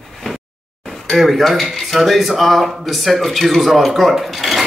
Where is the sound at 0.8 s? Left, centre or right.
Centre.